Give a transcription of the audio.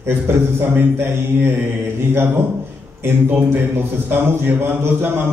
Es precisamente ahí el hígado en donde nos estamos llevando, es la manera.